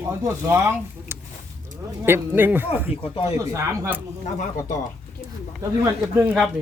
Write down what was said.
ออนตัวสอง F1 พี่ขอต่ออยู่ ตัวสามครับ น้ำหาขอต่อ เจ้าที่มัน F1 ครับ.